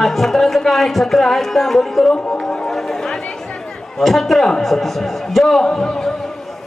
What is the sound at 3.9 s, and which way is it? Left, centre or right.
A woman's voice, centre.